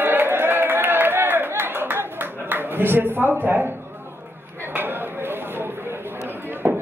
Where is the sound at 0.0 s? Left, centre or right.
Right.